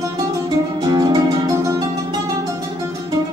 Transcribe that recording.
(no speech)